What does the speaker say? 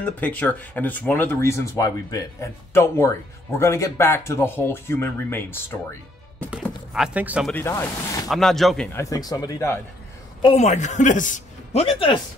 In the picture, and it's one of the reasons why we bid. And don't worry, we're going to get back to the whole human remains story. I think somebody died. I'm not joking. I think somebody died. Oh my goodness. Look at this.